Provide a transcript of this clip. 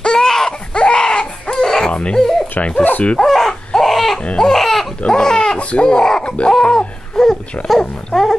Mommy trying to soothe, and we don't know if this will work, but we'll try one more time.